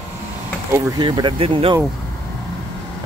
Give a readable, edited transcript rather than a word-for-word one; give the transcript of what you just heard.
Over here, but I didn't know.